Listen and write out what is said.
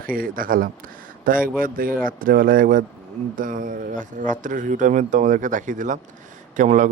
দেখালাম। তাই একবার দেখে রাত্রেবেলায় একবার রাত্রের ভিউটা আমি তোমাদেরকে দেখিয়ে দিলাম, কেমন লাগলো।